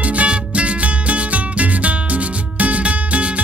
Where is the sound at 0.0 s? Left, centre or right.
Right.